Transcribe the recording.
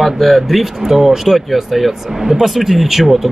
Под дрифт, то что от нее остается? Да по сути ничего.